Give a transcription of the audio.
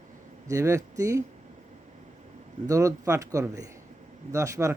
যে ব্যক্তি দরুদ পাঠ করবে 10 বার।